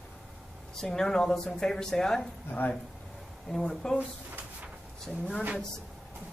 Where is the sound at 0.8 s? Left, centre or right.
Centre.